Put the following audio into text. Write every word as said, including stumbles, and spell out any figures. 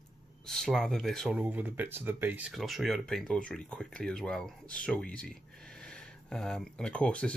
Slather this all over the bits of the base, because I'll show you how to paint those really quickly as well. It's so easy. Um, and of course this